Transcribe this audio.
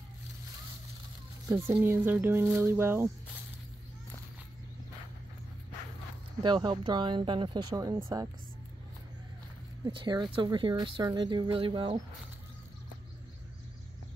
The zinnias are doing really well. They'll help draw in beneficial insects. The carrots over here are starting to do really well.